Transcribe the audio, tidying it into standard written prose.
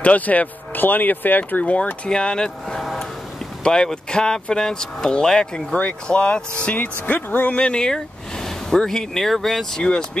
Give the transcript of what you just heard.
Does have plenty of factory warranty on it. You can buy it with confidence. Black and gray cloth seats. Good room in here. Rear heat and air vents, USB.